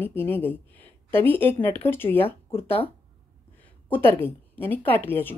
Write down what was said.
पीने गई। तभी एक नटखट चुईया कुर्ता कुतर गई, यानी काट लिया चुईया।